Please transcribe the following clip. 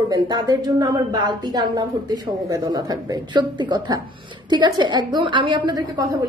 করবেন তাদের জন্য আমার বালতি কান্না ভর্তি সমবেদনা থাকবে, সত্যি কথা। ঠিক আছে, একদম আমি আপনাদেরকে কথা বলি।